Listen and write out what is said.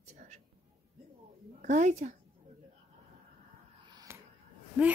悪い。かいちゃん。